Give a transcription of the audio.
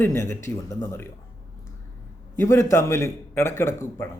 Negative ഉണ്ട്. എന്താണെന്നറിയോ? ഇവർ തമ്മിൽ ഇടക്കിടക്ക് പിണങ്ങും.